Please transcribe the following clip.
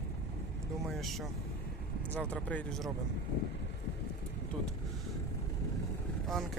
Думаю, що завтра прийду і зробимо. Тут анкер.